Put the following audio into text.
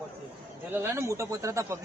જલા ને મોટો પથરા તા પગ.